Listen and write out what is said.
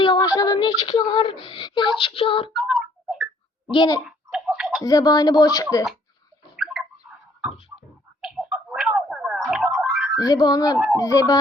Yavaşladı. Ne çıkıyor? Ne çıkıyor? Gene Zebani boy çıktı. Zebani.